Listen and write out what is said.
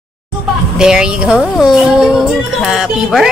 There you go. Happy birthday.